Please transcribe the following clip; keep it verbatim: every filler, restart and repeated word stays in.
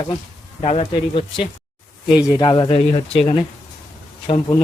এখন ডালা তৈরি করছে। এই যে ডালা তৈরি হচ্ছে এখানে সম্পূর্ণ।